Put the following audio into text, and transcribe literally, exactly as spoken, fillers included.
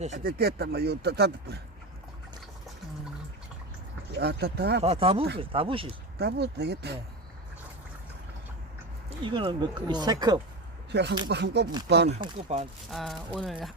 아, 됐다, 뭐, 요, 다, 다, 아, 다, 다, 다, 다 부으, 다 부으시. 다 부어도 되겠다. 이거는 몇, 세 컵. 한, 한 컵 반. 한 컵 반. 아, 오늘.